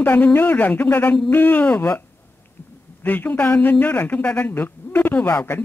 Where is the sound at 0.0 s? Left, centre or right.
Left.